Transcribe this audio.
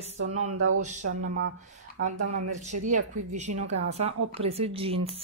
Non da Ocean ma da una merceria qui vicino casa ho preso i jeans.